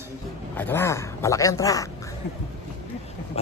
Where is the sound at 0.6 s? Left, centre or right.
Centre.